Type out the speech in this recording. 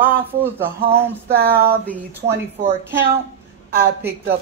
Waffles, the Homestyle, the 24 count. I picked up